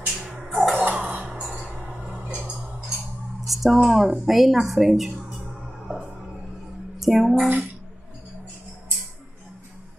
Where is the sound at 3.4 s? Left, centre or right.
Centre.